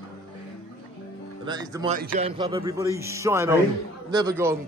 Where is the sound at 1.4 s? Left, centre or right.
Centre.